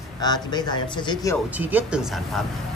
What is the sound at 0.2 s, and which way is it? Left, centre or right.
Speech, centre.